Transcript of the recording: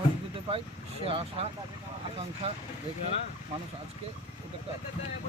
সহযোগিতা পায়, সে আশা আকাঙ্ক্ষা রেখে মানুষ আজকে এটা একটা।